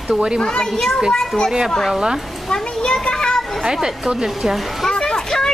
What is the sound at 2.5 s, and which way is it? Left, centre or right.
Speech, left.